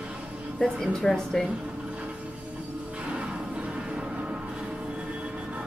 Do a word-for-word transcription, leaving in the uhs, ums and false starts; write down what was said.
That's interesting.